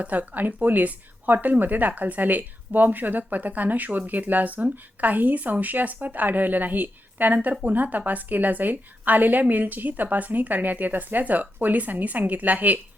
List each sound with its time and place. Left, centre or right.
0.0 s a woman's voice: right